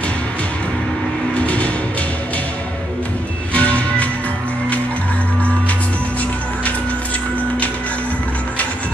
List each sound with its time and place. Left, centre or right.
1.3 s music: left
3.5 s music: left